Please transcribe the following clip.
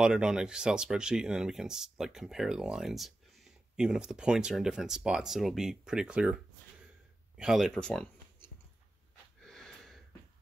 Plot it on an Excel spreadsheet, and then we can like compare the lines. Even if the points are in different spots, it'll be pretty clear how they perform.